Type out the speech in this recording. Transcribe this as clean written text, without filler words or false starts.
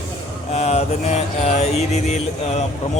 അതിനെ ഈ രീതിയിൽ പ്രൊമോട്ട്.